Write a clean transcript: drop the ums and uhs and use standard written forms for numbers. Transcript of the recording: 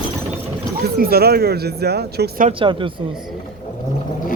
Bu kısım zarar göreceğiz ya. Çok sert çarpıyorsunuz.